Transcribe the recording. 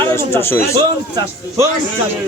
800 হয়েছে। 50 50।